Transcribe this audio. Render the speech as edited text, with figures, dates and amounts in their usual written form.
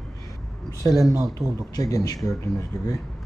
Selenin altı oldukça geniş gördüğünüz gibi.